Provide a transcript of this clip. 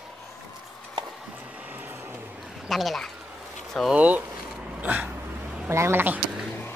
Dami nila. So, Wala nang malaki.